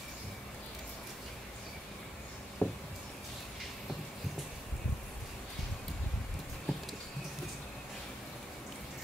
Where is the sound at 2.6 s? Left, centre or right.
Left.